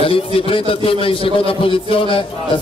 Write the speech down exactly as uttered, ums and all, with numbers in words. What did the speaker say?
Galizzi Brenta Team in seconda posizione.